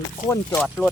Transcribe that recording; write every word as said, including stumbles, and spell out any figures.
คนจอดรถ